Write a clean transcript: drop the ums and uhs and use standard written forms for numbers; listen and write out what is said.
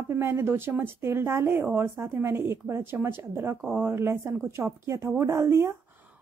पे मैंने 2 चम्मच तेल डाले और साथ में मैंने 1 बड़ा चम्मच अदरक और लहसुन को चॉप किया था वो डाल दिया।